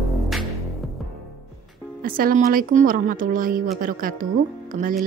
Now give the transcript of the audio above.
Assalamualaikum warahmatullahi wabarakatuh. Kembali